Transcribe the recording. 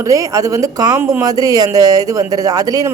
அது வந்து காம்பு மாதிரி அந்த இது வந்துடுது. அதுலேயே நம்ம.